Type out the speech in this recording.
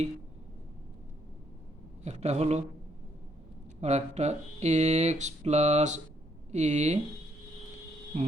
একটা হলো, আর একটা এক্স প্লাস এ।